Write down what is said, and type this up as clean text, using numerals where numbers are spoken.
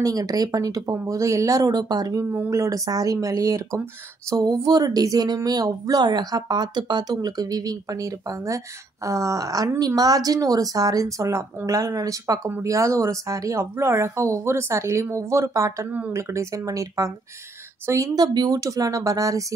நீங்கள் ட்ரை பண்ணிட்டு போகும்போது எல்லாரோட பார்வையும் உங்களோட சாரீ மேலேயே இருக்கும். ஸோ ஒவ்வொரு டிசைனுமே அவ்வளோ அழகாக பார்த்து பார்த்து உங்களுக்கு வீவிங் பண்ணியிருப்பாங்க. அன்இமேஜின் ஒரு சாரின்னு சொல்லலாம். உங்களால் நினச்சி பார்க்க முடியாத ஒரு சாரீ. அவ்வளோ அழகாக ஒவ்வொரு சாரிலையும் ஒவ்வொரு பேட்டர்னும் உங்களுக்கு டிசைன் பண்ணியிருப்பாங்க. ஸோ இந்த பியூட்டிஃபுல்லான பனாரசி.